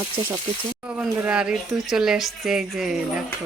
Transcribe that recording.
হচ্ছে সব কিছু। বন্ধুরা, ঋতু চলে এসছে, এই যে দেখো।